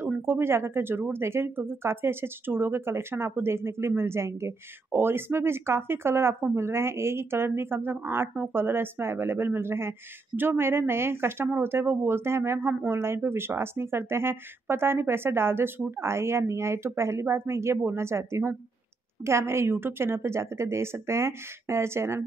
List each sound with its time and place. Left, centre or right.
0.2 s speech: right